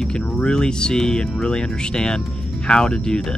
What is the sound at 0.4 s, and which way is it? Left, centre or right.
Speech, left.